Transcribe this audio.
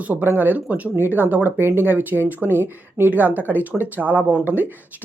శుభ్రంగా లేదు. కొంచెం నీట్గా అంతా కూడా పెయింటింగ్ అవి చేయించుకొని నీట్గా అంతా కడిగించుకుంటే చాలా బాగుంటుంది.